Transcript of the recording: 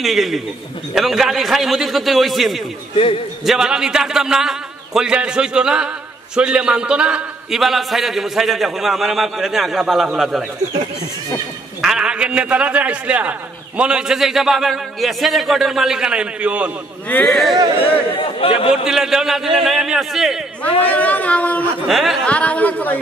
নিয়ে গেলি এবং গাড়ি খাই মদির করতে হইছি এমপি, যে বালা নিতে পারতাম না, কলজায় সইতো না, শরীরে মানতো না, ইবালা সাইরা দিব, সাইরা দেখো আমার মাফ করে দেন, আগলা বালা খোলা দিলাই। আর আগের নেতারা যে আসলে মনে হয়েছে যে এটা বাবার এসে রেকর্ডের মালিকানা এমপি হন, যে ভোট দিলে দেও, না দিলে নাই, আমি আছি। হ্যাঁ।